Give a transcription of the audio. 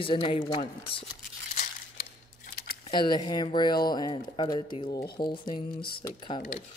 And A1s. Added a handrail and added the little hole things, like kind of like